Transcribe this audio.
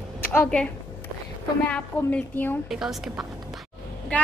Okay, तो मैं आपको मिलती हूँ उसके बाद।